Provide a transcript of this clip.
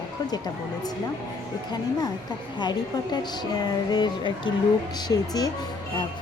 দেখো, যেটা বলেছিলাম, এখানে না একটা হ্যারি পটারের আর কি লুক সেজে।